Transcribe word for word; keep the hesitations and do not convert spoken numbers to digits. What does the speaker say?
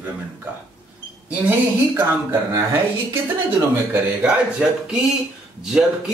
Women का, इन्हें ही काम करना है। ये कितने दिनों में करेगा, जबकि जबकि।